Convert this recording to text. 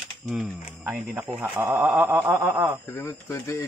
Ay, hindi nakuha. Oo. Sabi mo, 28.